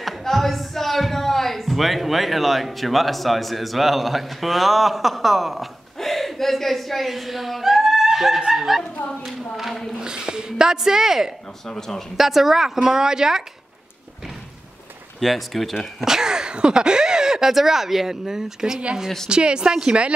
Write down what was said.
That was so nice. Wait to like dramatise it as well. Like, Let's go straight into the holiday. That's it. Now sabotaging. That's a wrap. Am I right, Jack? Yeah, it's good, yeah. That's a wrap, yeah. No, it's good. Yeah, yeah. Cheers, thank you, mate.